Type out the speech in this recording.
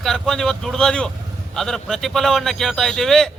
ಕರ್ಕೊಂಡು ಇವತ್ತು ದುಡ್ದದೀವು, ಅದರ ಪ್ರತಿಫಲವನ್ನ ಕೇಳ್ತಾ ಇದ್ದೀವಿ.